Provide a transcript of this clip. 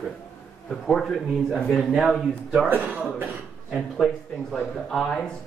The portrait means I'm going to now use dark colors and place things like the eyes.